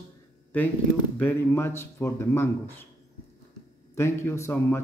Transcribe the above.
Thank you very much for the mangoes. Thank you so much.